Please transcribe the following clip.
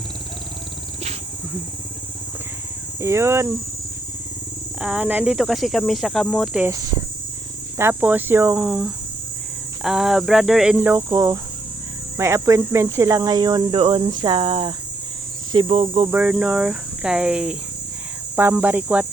Yun. Nandito kasi kami sa Camotes. Tapos yung brother-in-law ko, may appointment sila ngayon doon sa Cebu Governor kay Pam Baricuatro.